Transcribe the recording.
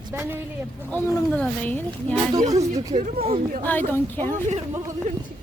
Ben öyle yapamam. Umurumda da değil. Yani I don't care.